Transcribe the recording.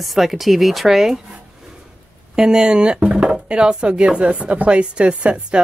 It's like a TV tray. And then it also gives us a place to set stuff.